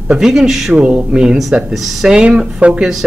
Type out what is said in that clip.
A vegan shul means that the same focus